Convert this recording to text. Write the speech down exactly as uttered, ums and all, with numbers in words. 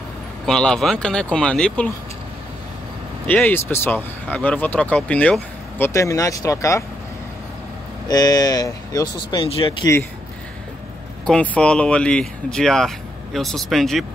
Com alavanca, né? Com manípulo. E é isso, pessoal. Agora eu vou trocar o pneu. Vou terminar de trocar. É, eu suspendi aqui com o follow ali de ar. Eu suspendi.